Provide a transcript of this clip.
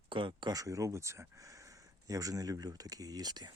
кашею робиться. Я вже не люблю такі їсти.